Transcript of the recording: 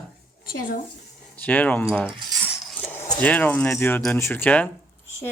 Jerome. Jerome var. Jerome ne diyor dönüşürken?